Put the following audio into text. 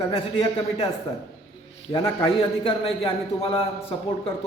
करण्यासाठी या कमिट्या असतात. यांना काही अधिकार नाही की आम्ही तुम्हाला सपोर्ट करतो.